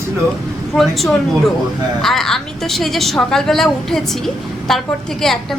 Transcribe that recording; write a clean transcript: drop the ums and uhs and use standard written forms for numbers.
ছিল, মানে কি প্রচণ্ড। বলবো, হ্যাঁ। আর আমি তো সেই যে সকালবেলা উঠেছি, তারপর থেকে একটা।